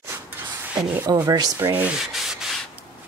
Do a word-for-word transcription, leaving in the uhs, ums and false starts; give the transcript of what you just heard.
any overspray.